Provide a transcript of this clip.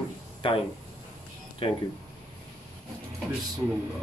Time. Thank you. Bismillah.